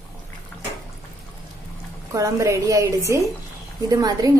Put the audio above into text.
குழம்பு ரெடி ஆயிடுச்சு. இது மாதிரி.